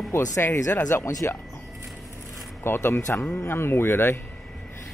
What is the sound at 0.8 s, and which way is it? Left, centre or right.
Speech, left.